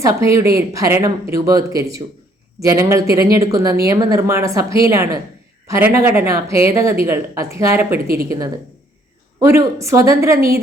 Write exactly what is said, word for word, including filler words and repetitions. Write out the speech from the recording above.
സഭയുടെ ഭരണം രൂപവത്കരിച്ചു. ജനങ്ങൾ തിരഞ്ഞെടുക്കുന്ന നിയമനിർമ്മാണ സഭയിലാണ് ഭരണഘടനാ ഭേദഗതികൾ അധികാരപ്പെടുത്തിയിരിക്കുന്നത്. ഒരു സ്വതന്ത്ര നീതി.